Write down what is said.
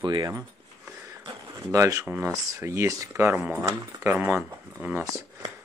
Дальше у нас есть карман. Карман у нас.